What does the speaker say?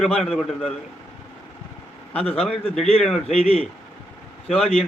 நடந்து கொண்டிருந்தது. அந்த சமயத்தில் திடீரென ஒரு செய்தி சிவாஜியின்.